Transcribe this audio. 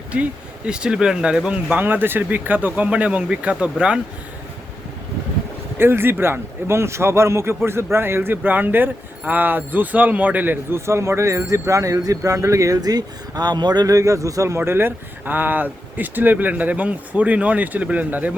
একটি still Blender এবং বাংলাদেশের বিখ্যাত কোম্পানি এবং বিখ্যাত brand LG brand এবং সবার মুখে পরিচিত ব্র্যান্ড এলজি ব্র্যান্ডের জুসাল মডেলের LG brand, LG brand হলে এলজি মডেল হয়ে গেছে জুসাল মডেলের স্টিলের ব্লেন্ডার এবং 4 in 1 still Blender.